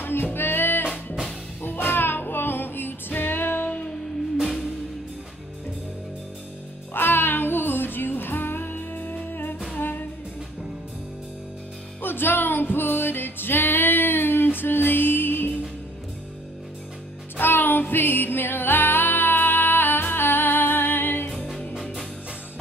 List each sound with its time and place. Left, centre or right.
0.0 s music: left
6.9 s music: left
12.0 s music: left
17.4 s music: left